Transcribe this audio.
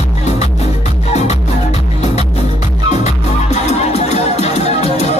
(no speech)